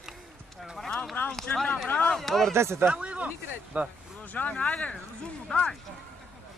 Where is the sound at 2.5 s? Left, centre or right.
Right.